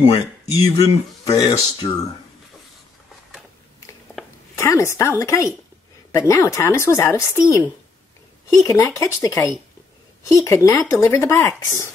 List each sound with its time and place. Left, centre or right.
0.0 s speech: left
4.2 s a sound: centre
4.6 s speech: centre
8.6 s speech: centre